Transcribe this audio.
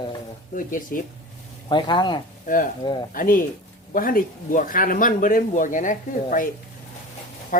โล70 หอยค้างอ่ะ เออ เออ อันนี้บ่ทันได้บวกค่าน้ำมันบ่ได้บวกหยังนะคือ เออ ไป